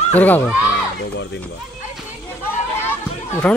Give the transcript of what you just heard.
दुर्गा को? हाँ, 2 बार 3 बार। उठाना।